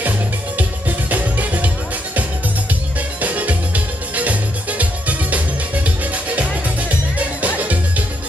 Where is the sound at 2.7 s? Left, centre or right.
Right.